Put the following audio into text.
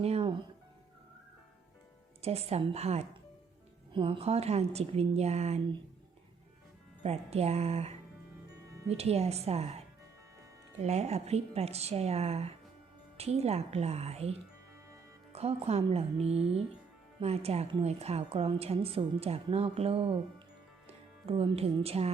จะสัมผัส หัวข้อทางจิตวิญญาณ ปรัชญา วิทยาศาสตร์ และอภิปรัชญา ที่หลากหลาย ข้อความเหล่านี้ มาจากหน่วยข่าวกรองชั้นสูงจากนอกโลก รวมถึงชา